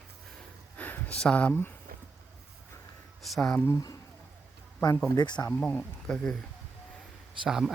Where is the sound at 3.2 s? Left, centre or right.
Centre.